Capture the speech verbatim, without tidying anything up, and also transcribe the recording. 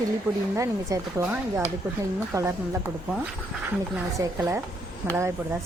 Chilli பொடி இருந்தால் நீங்கள் சேர்த்துக்கலாம். இது அது கொஞ்சம் இன்னும் கலர் நல்லா கொடுக்கும். இன்றைக்கி நாங்கள் சேர்க்கலை, மிளகாய் பொடி தான்.